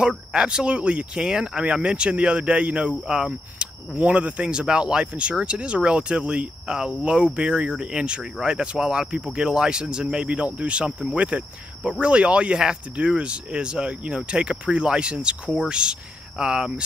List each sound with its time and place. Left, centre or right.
0.3 s speech: centre
3.9 s speech: right; by 16.8 s centre